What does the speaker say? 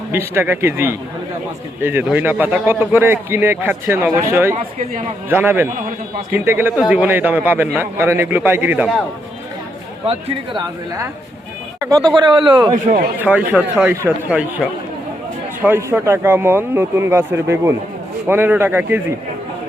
20 টাকা কেজি। এই যে ধইনা পাতা কত করে কিনে খাচ্ছেন অবশ্যই জানাবেন। কিনতে গেলে তো জীবনে এই দামে পাবেন না, কারণ এগুলো পাইকারি দাম। কত করে হলো? 600, 600, 600, 600 টাকা মন নতুন গাছের বেগুন, 15 টাকা কেজি।